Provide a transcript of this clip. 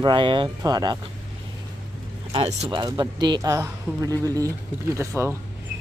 Briar product as well, but they are really, really beautiful.